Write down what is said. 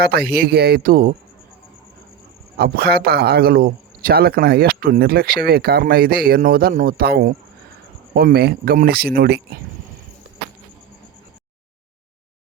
ಅಪಘಾತ ಹೇಗೆ ಆಯಿತು, ಅಪಘಾತ ಆಗಲು ಚಾಲಕನ ಎಷ್ಟು ನಿರ್ಲಕ್ಷ್ಯವೇ ಕಾರಣ ಇದೆ ಎನ್ನುವುದನ್ನು ತಾವು ಒಮ್ಮೆ ಗಮನಿಸಿ ನೋಡಿ.